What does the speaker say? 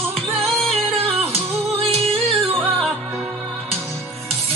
Matter who you are.